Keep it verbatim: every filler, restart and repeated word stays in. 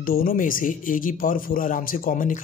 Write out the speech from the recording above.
दोनों में से ए की पावर फोर आराम से कॉमन निकाल।